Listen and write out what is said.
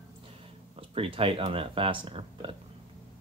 I was pretty tight on that fastener, but.